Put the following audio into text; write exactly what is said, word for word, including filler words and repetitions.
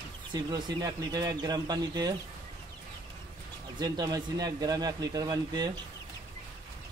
সিপ্রোসিন এক লিটার এক গ্রাম পানিতে, জেন্টামাইসিন এক গ্রাম এক লিটার পানিতে।